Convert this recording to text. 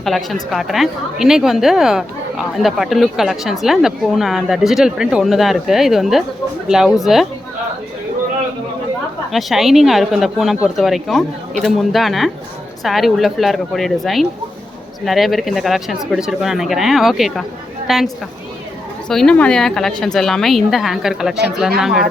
Collections காட்டுறேன். இன்றைக்கி வந்து இந்த பட்டு லுக் கலெக்ஷன்ஸில் இந்த பூனை அந்த டிஜிட்டல் பிரிண்ட் ஒன்று தான் இருக்குது. இது வந்து ப்ளவுஸு நல்லா ஷைனிங்காக இருக்கும் இந்த பூனம் பொறுத்த வரைக்கும். இது முந்தான சாரீ உள்ள ஃபுல்லாக இருக்கக்கூடிய டிசைன். நிறைய பேருக்கு இந்த கலெக்ஷன்ஸ் பிடிச்சிருக்கும்னு நினைக்கிறேன். ஓகேக்கா, தேங்க்ஸ்க்கா. ஸோ இந்த மாதிரியான கலெக்ஷன்ஸ் எல்லாமே இந்த ஹேங்கர் கலெக்ஷன்ஸ்லேருந்து நாங்கள்.